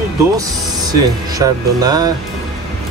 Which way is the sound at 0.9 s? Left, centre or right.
Centre.